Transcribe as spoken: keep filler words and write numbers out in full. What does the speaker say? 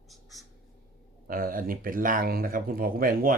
เอ่ออันนี้เป็นลางนะครับ คุณพ่อคุณแม่งวด